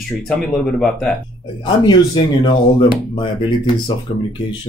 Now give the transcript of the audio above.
Tell me a little bit about that. I'm using, all my abilities of communication.